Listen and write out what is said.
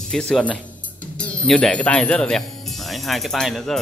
Phía sườn này, như để cái tay rất là đẹp. Đấy, hai cái tay nó rất là.